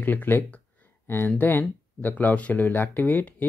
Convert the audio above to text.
Click, and then the CloudShell will activate.